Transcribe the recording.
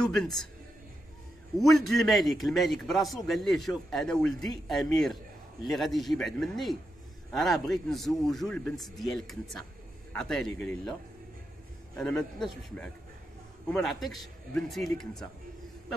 بنت ولد الملك، الملك براسو قال ليه شوف أنا ولدي أمير اللي غادي يجي بعد مني، راه بغيت نزوجو البنت ديالك انت، عطيها لي. قال لي لا أنا ما نتناسبش معاك وما نعطيكش بنتي ليك انت. ما.